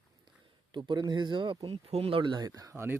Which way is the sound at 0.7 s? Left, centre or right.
Right.